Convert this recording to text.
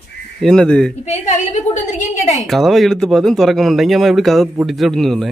என்னது? இப்ப எதுக்கு அவியில போய் கூட்டு வந்திருக்கீங்கன்னு கேட்டேன். கதவை இழுத்து பார்த்து திறக்க மாட்டேங்க. அம்மா எப்படி கதவை பூட்டிட்டு அப்படின்னு சொன்னேன்.